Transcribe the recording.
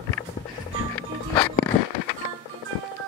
Cock-a-doodle.